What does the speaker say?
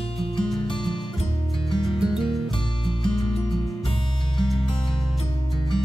(no speech)